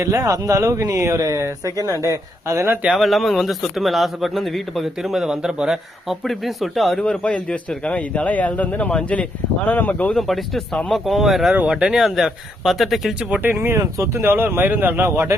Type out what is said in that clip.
இல்ல அந்த அளவுக்கு நீ ஒரு செகண்ட் ஹேண்டு, அதெல்லாம் தேவையில்லாம இங்க வந்து சொத்து மேல ஆசைப்பட்டு அந்த வீட்டு பக்கம் திரும்ப இதை வந்துட போற அப்படி இப்படின்னு சொல்லிட்டு அருவருப்பா எழுதி வச்சுட்டு இருக்காங்க. இதெல்லாம் எழுத வந்து நம்ம அஞ்சலி. ஆனா நம்ம கௌதம் படிச்சுட்டு செம்ம கோவம் ஆயிடுறாரு. உடனே அந்த பத்திரத்தை கிழிச்சு போட்டு இனிமே சொத்து தேவையில்ல ஒரு மயிரும் தேவையில்ல உடனே.